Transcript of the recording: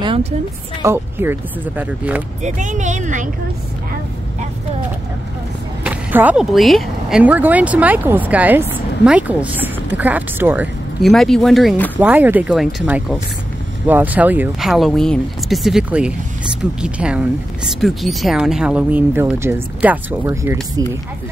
Mountains. Oh, here, this is a better view. Did they name Michael's after a person? Probably. And we're going to Michael's, guys. Michael's, the craft store. You might be wondering, why are they going to Michael's? Well, I'll tell you, Halloween, specifically Spooky Town Halloween villages. That's what we're here to see.